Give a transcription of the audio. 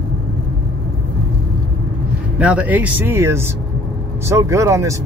Now the AC is so good on this